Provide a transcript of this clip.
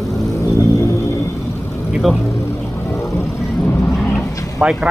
Itu bike.